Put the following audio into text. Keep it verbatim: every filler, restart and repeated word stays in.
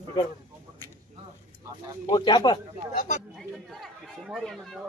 ಓ ಕ್ಯಾಪ.